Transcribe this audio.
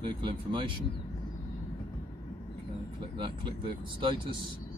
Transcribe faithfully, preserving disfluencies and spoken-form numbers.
Vehicle information. Okay, click that, click vehicle status.